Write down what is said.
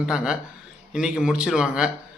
வந்துட்டாங்க. இன்றைக்கி முடிச்சிருவாங்க.